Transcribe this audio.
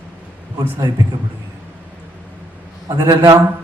പ്രോത്സാഹിപ്പിക്കപ്പെടുകയാണ്. അതിലെല്ലാം.